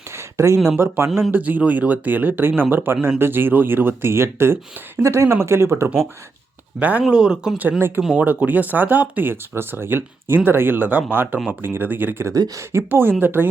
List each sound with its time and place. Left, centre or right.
0.1 s a sound: right
1.3 s speech: right
6.7 s speech: centre
7.8 s speech: right
8.0 s speech: centre
12.3 s speech: right
12.7 s speech: right